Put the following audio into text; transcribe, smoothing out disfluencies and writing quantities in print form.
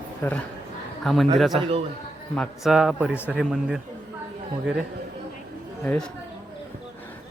तर हा मंदिराचा मागचा परिसर, हे मंदिर वगैरे आहे.